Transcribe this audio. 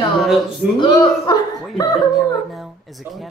What you're looking at right now is a